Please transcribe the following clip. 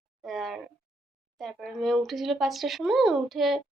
আর তারপরে মেয়ে উঠেছিল 5টার সময়, উঠে।